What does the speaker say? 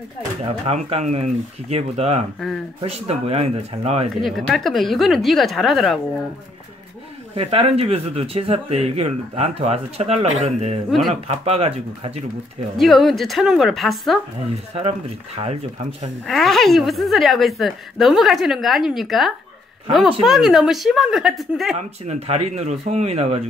자, 밤 깎는 기계보다 훨씬 더 모양이 더 잘 나와야 돼요. 그러니까 깔끔해. 이거는 네가 잘하더라고. 그러니까 다른 집에서도 제사 때 이게 나한테 와서 쳐달라고 그러는데 워낙 바빠가지고 가지를 못해요. 네가 언제 쳐놓은 거를 봤어? 아니, 사람들이 다 알죠. 밤 치는. 아이, 무슨 소리 하고 있어. 너무 가시는 거 아닙니까? 너무 뻥이 너무 심한 것 같은데. 밤치는 달인으로 소문이 나가지고.